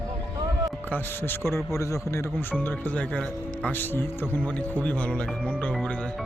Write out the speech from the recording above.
কাজ শেষ করার পরে যখন এরকম সুন্দর একটা জায়গায় আসি তখন মানে খুবই ভালো লাগে, মনটাও ভরে যায়।